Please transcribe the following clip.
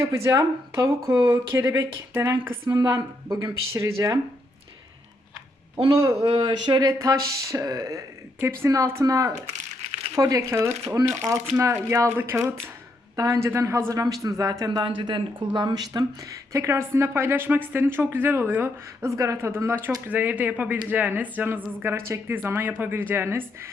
Yapacağım. Tavuk kelebek denen kısmından bugün pişireceğim. Onu şöyle taş tepsinin altına folyo kağıt, onun altına yağlı kağıt daha önceden hazırlamıştım zaten. Daha önceden kullanmıştım. Tekrar sizinle paylaşmak istedim. Çok güzel oluyor. Izgara tadında çok güzel, evde yapabileceğiniz, canınız ızgara çektiği zaman yapabileceğiniz.